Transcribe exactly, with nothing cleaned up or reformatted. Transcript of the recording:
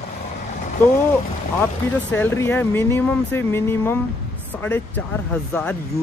तो आपकी जो सैलरी है मिनिमम से मिनिमम साढ़े चार हज़ार।